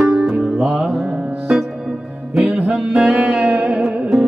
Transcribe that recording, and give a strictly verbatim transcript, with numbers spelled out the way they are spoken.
Be lost in her.